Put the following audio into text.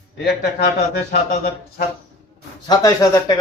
এই একটা খাট আছে 27,000 টাকা।